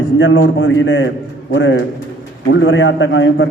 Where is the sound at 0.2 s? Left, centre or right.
Left.